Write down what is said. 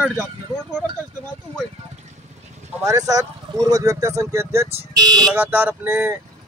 बैठ जाती है। रोड रोलर का इस्तेमाल तो हुआ ही। हमारे साथ पूर्व अधिवक्ता संघ के अध्यक्ष जो लगातार अपने